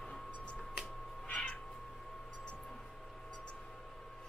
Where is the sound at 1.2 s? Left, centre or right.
Left.